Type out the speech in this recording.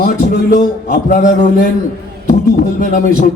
মাঠ রইল, আপনারা রইলেন, থুতু ফেলবেন আমি সেই।